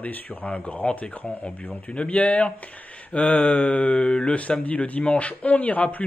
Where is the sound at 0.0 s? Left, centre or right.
Left.